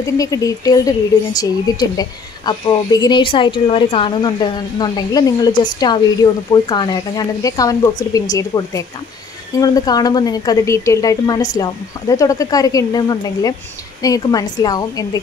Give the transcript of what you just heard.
ഇതിന്റെയൊക്കെ detailed video ഞാൻ ചെയ്തിട്ടുണ്ട്. അപ്പോൾ ബിഗിനേഴ്സ് ആയിട്ടുള്ളവർ കാണുന്നുണ്ടെന്നുണ്ടെങ്കിൽ നിങ്ങൾ ജസ്റ്റ് ആ വീഡിയോ ഒന്ന് പോയി കാണുക കേട്ടോ. ഞാനതിന്റെ കമൻറ്റ് ബോക്സിൽ പിൻ ചെയ്ത് കൊടുത്തേക്കാം. നിങ്ങളൊന്ന് കാണുമ്പോൾ നിങ്ങൾക്കത് ഡീറ്റെയിൽഡായിട്ട് മനസ്സിലാവും. അത് തുടക്കക്കാരൊക്കെ ഉണ്ടെന്നുണ്ടെങ്കിൽ നിങ്ങൾക്ക് മനസ്സിലാവും.